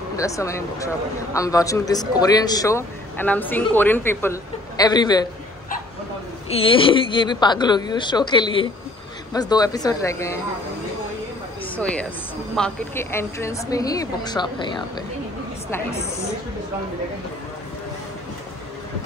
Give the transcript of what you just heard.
There are so many bookshops. I'm watching this Korean show and I'm seeing Korean people everywhere. ये भी पागल होगी उस show के लिए। बस 2 एपिसोड रह गए हैं। So yes, market के एंट्रेंस पे ही बुक शॉप है यहाँ पे। It's nice.